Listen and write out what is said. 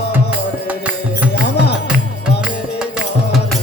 রে, আমার ভাবের ঘরে।